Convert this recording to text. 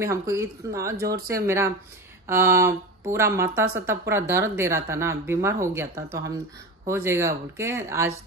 हमको इतना जोर से मेरा पूरा माथा सता पूरा दर्द दे रहा था ना, बीमार हो गया था, तो हम हो जाएगा बोल के आज।